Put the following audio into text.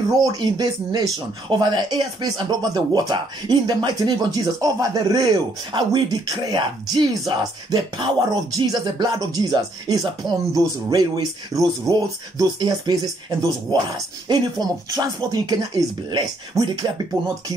Road in this nation, over the airspace and over the water, in the mighty name of Jesus, over the rail, we declare Jesus, the power of Jesus, the blood of Jesus is upon those railways, those roads, those airspaces, and those waters. Any form of transport in Kenya is blessed. We declare people not killed.